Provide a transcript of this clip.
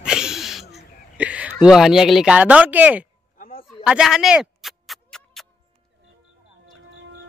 वो हनिया के लिए कहा दौड़ के। अच्छा हने।